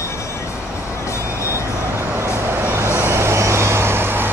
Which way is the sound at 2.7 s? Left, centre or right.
Right.